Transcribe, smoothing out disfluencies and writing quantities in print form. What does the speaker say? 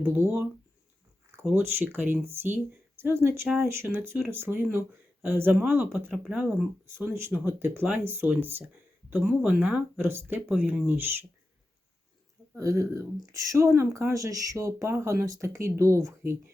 Стебло, коротші корінці. Це означає, що на цю рослину замало потрапляло сонячного тепла і сонця, тому вона росте повільніше. Що нам каже, що пагон ось такий довгий?